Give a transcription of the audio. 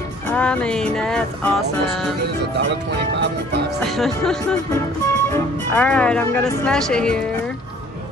I mean, that's awesome. Almost as good as $1.25 on 5 cents. All right, I'm gonna smash it here.